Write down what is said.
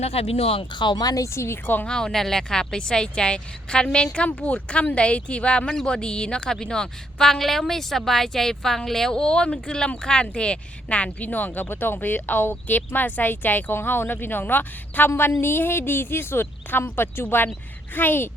นะคะพี่น้องเข้ามาในชีวิตของเฮานั่นแหละค่ะ ไปใส่ใจคันแม่นคำพูดคำใดที่ว่ามันบ่ดีเนาะค่ะพี่น้อง ฟังแล้วไม่สบายใจฟังแล้วโอ้ยมันคือรำคาญแท้นั่นพี่น้องก็บ่ต้องไปเอาเก็บมาใส่ใจของเฮาเนาะพี่น้องเนาะทำวันนี้ให้ดีที่สุดทำปัจจุบันให้